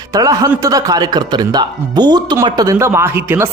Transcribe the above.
ತಳಹಂತದ ಕಾರ್ಯಕರ್ತರಿಂದ, booth ಮಟ್ಟದಿಂದ ಮಾಹಿತಿಯನ್ನು.